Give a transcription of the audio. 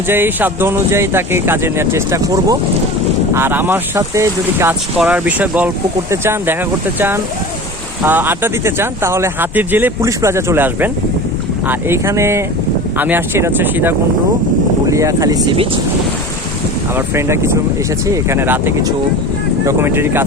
অনুযায়ী, সাধ্য অনুযায়ী তাকে কাজে নেওয়ার চেষ্টা করব। আর আমার সাথে যদি কাজ করার বিষয়ে গল্প করতে চান, দেখা করতে চান, আড্ডা দিতে চান, তাহলে হাতির ঝিলে পুলিশ প্লাজা চলে আসবেন। আর এইখানে আমি আসছি, এটা হচ্ছে সীতাকুণ্ড গুলিয়াখালী সি বিচ। আমার ফ্রেন্ডরা কিছু এসেছে এখানে রাতে কিছু ডকুমেন্টারি কাজ।